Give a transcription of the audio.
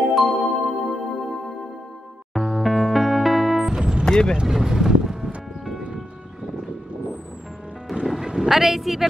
ये बेहतर। अरे इसी पे।